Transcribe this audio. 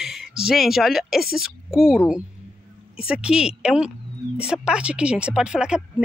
Gente, olha esse escuro. Isso aqui é um... Essa parte aqui, gente, você pode falar que é...